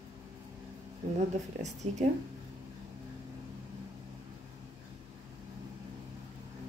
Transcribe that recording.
وننضف الاستيكة.